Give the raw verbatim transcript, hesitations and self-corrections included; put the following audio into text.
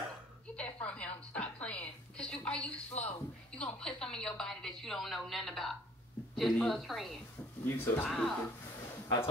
Get that from him. Stop playing. Cause you are you slow? You gonna put something in your body that you don't know nothing about. Just for a trend. You so stupid. I